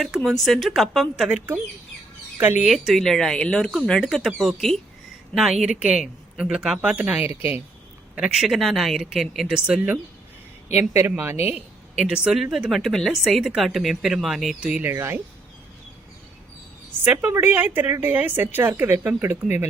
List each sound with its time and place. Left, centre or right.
0.0 s speech: centre
2.4 s speech: right
2.7 s speech: centre
8.1 s speech: centre
9.6 s speech: centre
10.8 s speech: right
11.9 s speech: centre
14.8 s speech: right
17.0 s a woman's voice: right